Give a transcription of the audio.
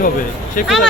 হবে? সে কোথায়?